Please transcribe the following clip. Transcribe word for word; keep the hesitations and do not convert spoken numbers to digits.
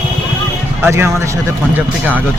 আজকে আমাদের সাথে পাঞ্জাব থেকে আগত।